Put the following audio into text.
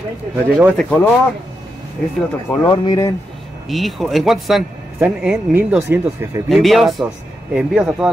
Nos llegó este color, este otro color, miren. Hijo, ¿en cuánto están? Están en 1200, jefe. Bien ¿Envíos? Baratos. Envíos a toda